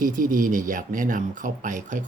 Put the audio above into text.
ที่ที่ดีเนี่ยอยากแนะนำเข้าไปค่